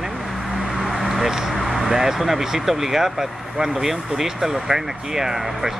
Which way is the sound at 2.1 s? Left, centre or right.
Centre.